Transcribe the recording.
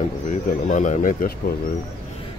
דוד, למען האמת יש פה איזה.